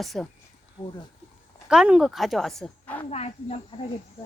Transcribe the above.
왔어. 뭐를? 까는 거 가져왔어. 까는 거 아주 그냥 바닥에.